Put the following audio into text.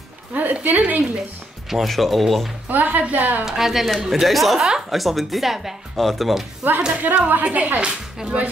هذا الاثنين English. ما شاء الله. واحد هذا انت اي صف؟ اي صف انت؟ سابع. آه تمام. واحد لقراءة وواحد لحل.